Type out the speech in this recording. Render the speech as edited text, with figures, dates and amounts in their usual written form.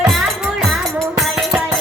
Ram Ram Hare Hare.